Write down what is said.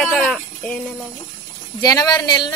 జనవరి నెలలో.